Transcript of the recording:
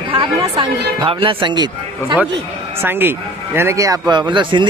भावना सांगी। भावना संगीत, बहुत सांगी, यानी कि आप मतलब सिंधी।